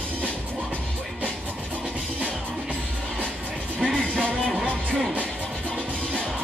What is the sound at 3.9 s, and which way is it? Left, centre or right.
Music, left.